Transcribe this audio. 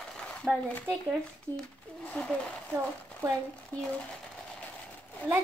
But the stickers keep it so when you let